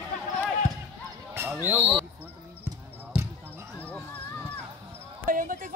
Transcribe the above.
Valeu.